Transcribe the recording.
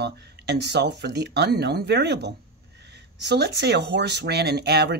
And solve for the unknown variable. So let's say a horse ran an average